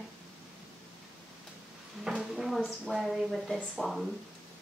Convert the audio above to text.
I'm almost wary with this one.